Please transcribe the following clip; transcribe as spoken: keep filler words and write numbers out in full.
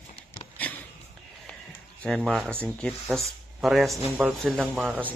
So yan mga kasingkit. Tas parehas ng valve seal lang mga kasingkit.